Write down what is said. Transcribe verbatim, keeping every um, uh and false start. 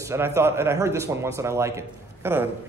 And I thought, and I heard this one once and I like it. Got a